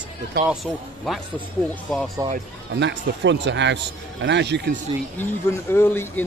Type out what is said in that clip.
The castle, that's the sports bar side, and that's the front of house. And as you can see, even early in